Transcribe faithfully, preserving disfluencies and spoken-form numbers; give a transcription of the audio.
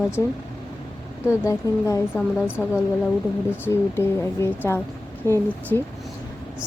আছেন। তো দেখেন গাইস, আমরা সকালবেলা উঠে পড়েছি, উঠে আগে চা খেয়ে নিচ্ছি।